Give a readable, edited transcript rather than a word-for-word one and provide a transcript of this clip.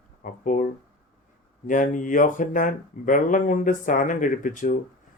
അപ്പോൾ ഞാൻ യോഹന്നാൻ വെള്ളം കൊണ്ട് സ്നാനം കഴിപ്പിച്ചു.